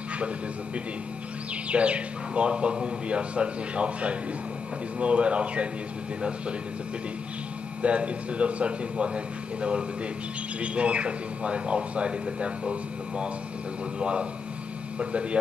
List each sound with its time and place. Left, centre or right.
1.7 s speech: right
7.8 s speech: right